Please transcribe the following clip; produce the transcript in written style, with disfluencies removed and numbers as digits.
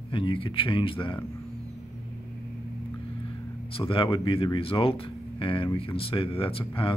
And you could change that. So that would be the result, and we can say that that's a